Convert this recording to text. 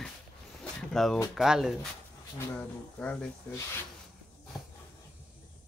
Las vocales. Las vocales es.